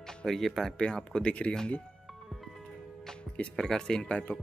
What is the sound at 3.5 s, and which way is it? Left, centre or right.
Speech, centre.